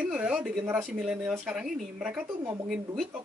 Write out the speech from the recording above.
Adalah di generasi milenial sekarang ini, mereka tuh ngomongin duit.